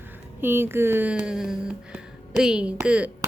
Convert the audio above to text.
이그, 으이그.